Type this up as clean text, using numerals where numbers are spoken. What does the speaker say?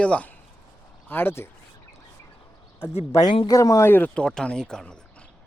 ഏതാ അടുത്ത് അതിഭയങ്കരമായൊരു തോട്ടാണ് ഈ കാണുന്നത്.